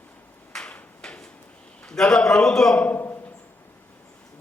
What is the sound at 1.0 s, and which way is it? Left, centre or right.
Drawer open or close, centre.